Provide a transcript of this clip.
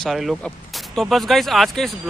सारे लोग अब। तो बस गाइस आज के इस।